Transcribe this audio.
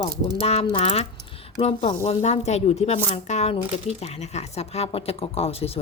ปลอกรวมด้ามนะ รวมปลอกรวมด้ามจะอยู่ที่ประมาณ9นิ้วจะพี่จ๋านะคะ สภาพก็จะเก่าๆสวยๆ